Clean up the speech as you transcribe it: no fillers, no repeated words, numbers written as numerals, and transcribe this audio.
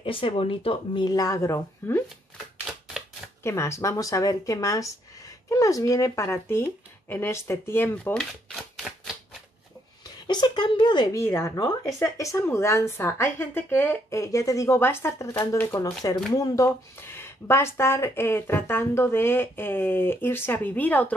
Ese bonito milagro. ¿Qué más? Vamos a ver qué más viene para ti en este tiempo. Ese cambio de vida, ¿no? Esa mudanza. Hay gente que, ya te digo, va a estar tratando de conocer mundo, va a estar tratando de irse a vivir a otro